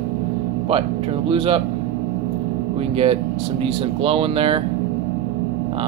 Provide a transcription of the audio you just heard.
But turn the blues up, we can get some decent glow in there.